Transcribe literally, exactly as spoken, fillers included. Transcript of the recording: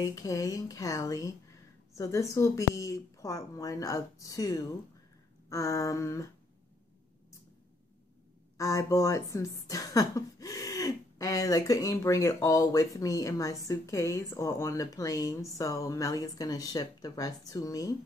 K and Callie. So this will be part one of two. Um, I bought some stuff and I couldn't even bring it all with me in my suitcase or on the plane. So Melly is gonna ship the rest to me.